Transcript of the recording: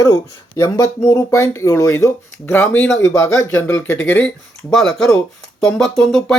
83.75, ಗ್ರಾಮೀಣ ವಿಭಾಗ general category ಬಾಲಕರು 91.